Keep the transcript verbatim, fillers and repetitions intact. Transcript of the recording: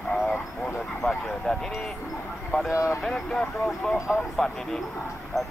Uh, mula dibaca dan ini pada minit ke dua puluh empat ini.